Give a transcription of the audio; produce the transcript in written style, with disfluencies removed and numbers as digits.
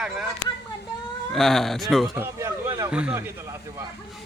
ทันเหมือนเดิม ถูก เมียรวยแล้วก็ต้องกินตลาดสิวะ